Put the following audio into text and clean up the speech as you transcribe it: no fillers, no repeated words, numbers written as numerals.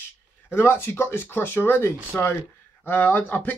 And I've actually got this crush already. So I picked